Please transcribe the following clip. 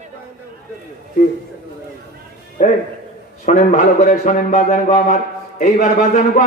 শোনেন, ভালো করে শোনেন বাজান গো আমার। এইবার বাজান গো।